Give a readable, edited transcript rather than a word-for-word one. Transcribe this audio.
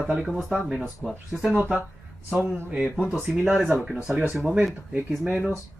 Tal y como está, menos 4. Si usted nota, son puntos similares a lo que nos salió hace un momento. X menos,